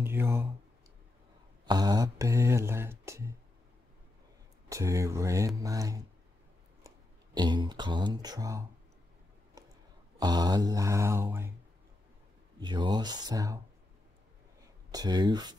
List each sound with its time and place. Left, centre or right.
0.0 s speech: centre
1.7 s speech: centre
4.6 s speech: centre
6.8 s a sound: centre
7.3 s speech: centre
9.6 s a sound: centre
10.1 s speech: centre
12.5 s speech: centre
14.9 s speech: centre